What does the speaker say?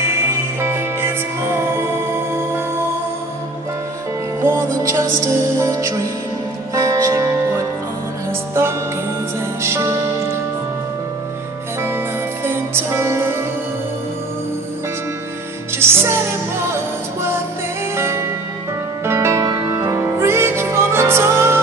It's more than just a dream. She put on her stockings and shoes, had nothing to lose. She said it was worth it. Reach for the top.